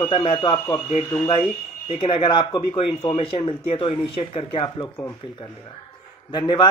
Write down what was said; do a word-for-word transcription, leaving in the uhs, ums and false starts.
होता है मैं तो आपको अपडेट दूंगा ही, लेकिन अगर आपको भी कोई इन्फॉर्मेशन मिलती है तो इनिशिएट करके आप लोग फॉर्म फिल कर लेना। धन्यवाद।